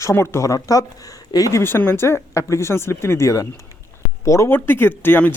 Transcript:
সমর্থ হন, অর্থাৎ এই ডিভিশন বেঞ্চে অ্যাপ্লিকেশন স্লিপ তিনি দিয়ে দেন। পরবর্তী ক্ষেত্রে আমি